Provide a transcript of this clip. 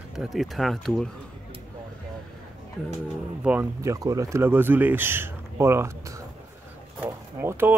Tehát itt hátul van gyakorlatilag az ülés alatt a motor.